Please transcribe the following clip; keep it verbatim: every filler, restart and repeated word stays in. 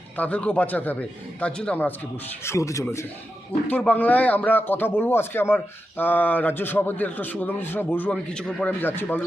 তাদেরকেও বাঁচাতে হবে। তার জন্য আমরা আজকে বসছি। কি হতে চলেছে? উত্তর বাংলায় আমরা কথা বলবো। আজকে আমার আহ, রাজ্য সভাপতি একটা সুগত সঙ্গে বসবো আমি কিছুক্ষণ পরে। আমি যাচ্ছি বালু।